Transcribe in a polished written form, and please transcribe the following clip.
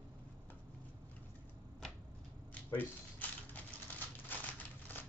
Base.